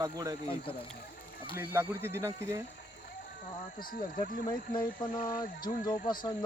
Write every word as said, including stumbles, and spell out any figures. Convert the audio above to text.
लागवड आहे का? अंतर आहे. आपली लागवडीचे दिनांक किती आहे? अं, तशी एक्झॅक्टली माहीत नाही, पण अं, जून जवळपास.